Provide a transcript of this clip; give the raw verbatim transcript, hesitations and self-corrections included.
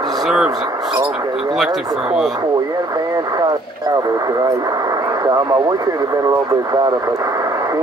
Deserves it. Okay, yeah, Neglected for a while. Four. Yeah, the band's kind of terrible tonight. Tom, I wish it had been a little bit better, but.